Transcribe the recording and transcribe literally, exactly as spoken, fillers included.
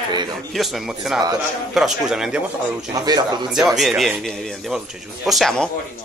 Credo. Io sono emozionato. Però scusami, andiamo alla luce Una vera giusta. Andiamo, vieni, produzione Sky. vieni, vieni, vieni, andiamo alla luce giusta. Possiamo?